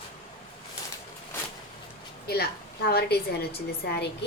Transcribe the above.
ఇలా flower design వచ్చింది శారీకి.